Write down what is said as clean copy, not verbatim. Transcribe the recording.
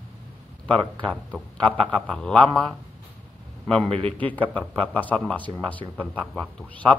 Tergantung. Kata-kata lama memiliki keterbatasan masing-masing tentang waktu.